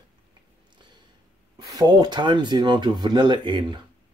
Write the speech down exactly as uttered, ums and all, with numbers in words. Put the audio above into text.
Four times the amount of vanilla in.